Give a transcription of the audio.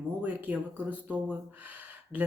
Мови, які я використовую для